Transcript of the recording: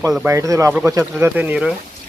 బయట లోపలికి వచ్చేస్తుంది కదా నీరు.